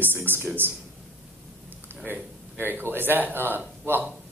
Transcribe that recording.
Six kids. Very, very cool. Is that, well,